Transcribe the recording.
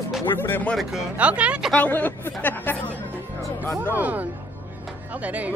Went for that money, cuz. Okay. I will. I know. Okay, there you go.